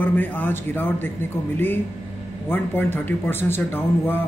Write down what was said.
में आज गिरावट देखने को मिली, 1.30% से डाउन हुआ।